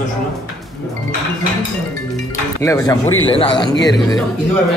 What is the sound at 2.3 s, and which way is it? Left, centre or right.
Speech, centre.